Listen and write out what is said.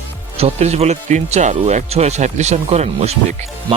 36 বলে 3 4 ও 1 6 37 রান করেন মুশফিক।